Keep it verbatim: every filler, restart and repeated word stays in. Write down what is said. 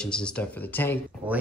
And stuff for the tank.